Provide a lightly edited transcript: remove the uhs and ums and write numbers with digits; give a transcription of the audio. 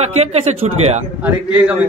Cake कैसे छूट गया? अरे केक अभी।